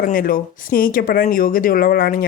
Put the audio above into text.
പറഞ്ഞല്ലോ, സ്നേഹിക്കപ്പെടാൻ യോഗ്യതയുള്ളവളാണ് ഞാൻ.